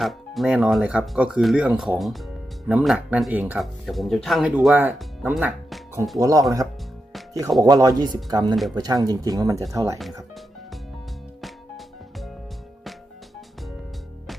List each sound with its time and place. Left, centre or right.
0.0 s speech: centre
7.6 s speech: centre